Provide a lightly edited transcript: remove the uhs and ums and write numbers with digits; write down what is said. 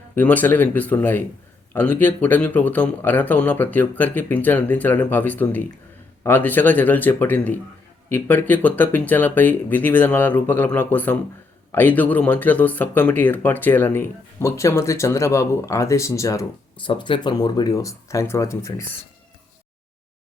విమర్శలే వినిపిస్తున్నాయి. అందుకే కూటమి ప్రభుత్వం అర్హత ఉన్న ప్రతి ఒక్కరికి పింఛన్ అందించాలని భావిస్తుంది. ఆ దిశగా చర్యలు చేపట్టింది. ఇప్పటికే కొత్త పింఛన్లపై విధి విధానాల రూపకల్పన కోసం ఐదుగురు మంత్రులతో సబ్ కమిటీ ఏర్పాటు చేయాలని ముఖ్యమంత్రి చంద్రబాబు ఆదేశించారు. Subscribe for more videos. Thanks for watching, friends.